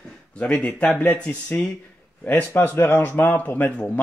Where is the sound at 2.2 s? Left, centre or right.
Left.